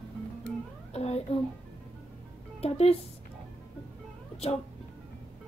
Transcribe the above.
Alright, got this. Jump.